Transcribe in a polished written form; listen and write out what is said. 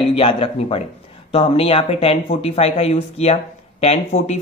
याद रखनी पड़े। तो हमने यहाँ पे tan 45 का यूज किया। Tan 45।